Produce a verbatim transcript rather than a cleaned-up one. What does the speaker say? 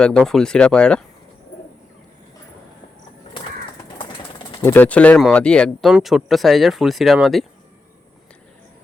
একদম ফুলশিরা পায়রা। এটা হচ্ছিল এর মাদি, একদম ছোট্ট সাইজের ফুলশিরা মাদি।